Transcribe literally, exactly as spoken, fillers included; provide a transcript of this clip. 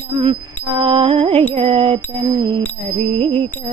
ആയതെന്നറിക.